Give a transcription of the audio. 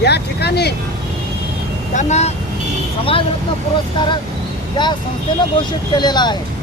या ठिकाणी त्यांना समाजरत्न पुरस्कार या संस्थेनं घोषित केलेला आहे.